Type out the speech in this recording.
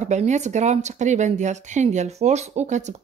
400 غرام تقريبا ديال الطحين ديال الفورص، وكتبقى.